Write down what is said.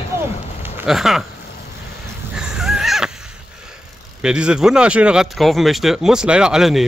Wer dieses wunderschöne Rad kaufen möchte, muss leider alle nehmen.